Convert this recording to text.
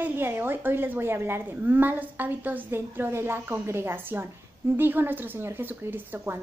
El día de hoy les voy a hablar de malos hábitos dentro de la congregación. Dijo nuestro Señor Jesucristo cuando